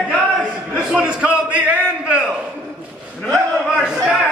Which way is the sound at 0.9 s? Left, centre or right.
Centre.